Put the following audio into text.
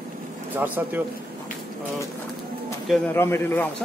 झर्छ, त्यो र मेटेरियलहरू आउँछ।